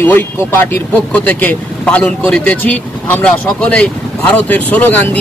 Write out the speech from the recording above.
ঐক্য পার্টির পক্ষ থেকে পালন করিতেছি। আমরা সকলেই ভারতের স্লোগান।